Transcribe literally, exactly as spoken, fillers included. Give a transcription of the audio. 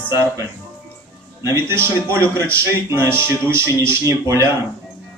Серпень. Навіть тиша від болю кричить наші душі нічні поля.